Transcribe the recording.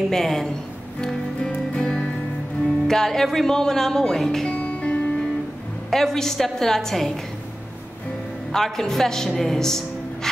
Amen. God, every moment I'm awake, every step that I take, our confession is,